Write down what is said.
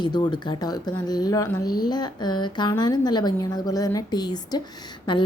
ചെയ്ത് കൊടുക്കുക കേട്ടോ. ഇപ്പോൾ നല്ല നല്ല കാണാനും നല്ല ഭംഗിയാണ്, അതുപോലെ തന്നെ ടേസ്റ്റ് നല്ല.